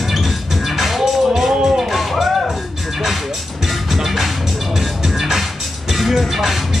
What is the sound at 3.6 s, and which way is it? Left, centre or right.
Music, centre.